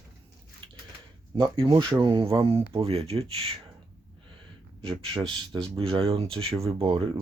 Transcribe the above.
No i muszę wam powiedzieć, że przez te zbliżające się wybory,